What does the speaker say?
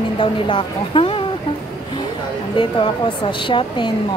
Daw nila ako. Nandito ako sa Sha Tin Mall.